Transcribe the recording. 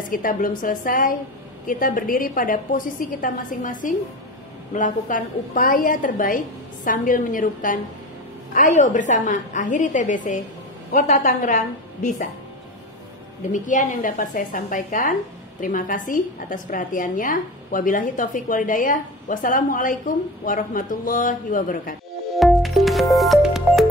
Kita belum selesai, kita berdiri pada posisi kita masing-masing, melakukan upaya terbaik sambil menyerukan, ayo bersama akhiri TBC, Kota Tangerang bisa. Demikian yang dapat saya sampaikan. Terima kasih atas perhatiannya. Wabillahi taufik walhidayah. Wassalamualaikum warahmatullahi wabarakatuh.